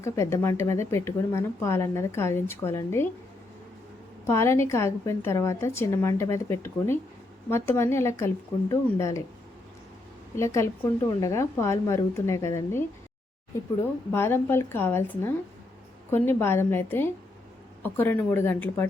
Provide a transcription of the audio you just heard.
పెద్ద మంట మీద పెట్టుకుని మనం పాలు అన్నది కాగించుకోవాలండి. పాలని కాగిపోయిన తర్వాత చిన్న మంట మీద పెట్టుకుని మొత్తం అన్నీ ఇలా కలుపుకుంటూ ఉండాలి. ఇలా కలుపుకుంటూ ఉండగా పాలు మరుగుతున్నాయి కదండి. ఇప్పుడు బాదం పాలు కావాల్సిన కొన్ని బాదంలు అయితే ఒక 2-3 గంటల పాటు.